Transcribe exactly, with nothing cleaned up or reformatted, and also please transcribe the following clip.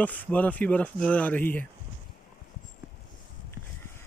बर्फ़ ही बर्फ़ नज़र आ रही है।